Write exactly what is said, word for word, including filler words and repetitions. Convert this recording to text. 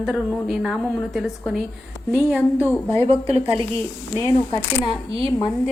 నీ నామమును తెలుసుకొని నీ యందు భయభక్తులు కలిగి నేను కట్టిన ఈ మందిర.